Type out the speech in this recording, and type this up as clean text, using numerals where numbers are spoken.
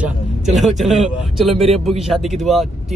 चलो चलो चलो, मेरे अब्बू की शादी की दुआ।